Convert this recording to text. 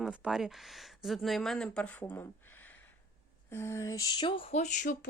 В парі з одноіменним парфумом. Що хочу.